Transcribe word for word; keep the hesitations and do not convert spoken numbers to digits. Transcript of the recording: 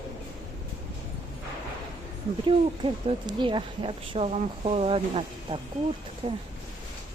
Брюки тут є, якщо вам холодно, та куртки.